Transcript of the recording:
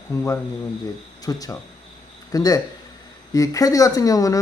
공부하는 게 이제 좋죠. 근데 이 캐드 같은 경우는